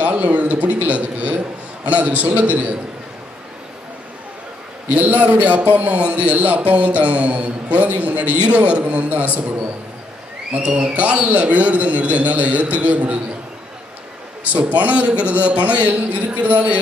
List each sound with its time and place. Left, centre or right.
0.0 s a man's voice: right
4.8 s a man's voice: right
10.5 s a man's voice: right
11.0 s a man's voice: right
14.7 s a man's voice: right